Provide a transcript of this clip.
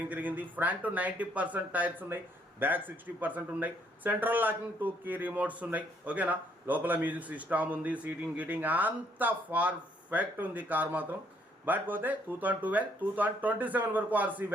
తిరిగింది. Front 90% tyres ఉన్నాయి, back 60% ఉన్నాయి. Central locking, two key remotes ఉన్నాయి, ఓకేనా? లోపల మ్యూజిక్ సిస్టమ్ ఉంది. సీటింగ్ గీటింగ్ అంతా పర్ఫెక్ట్ ఉంది కార్ మాత్రం. బట్ పోతే 2012, 2027 వరకు ఆర్సీ.